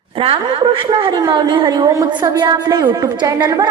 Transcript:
रामकृष्ण हरिमाऊली हरिओम उत्सव या आपल्या यूट्यूब चॅनलवर.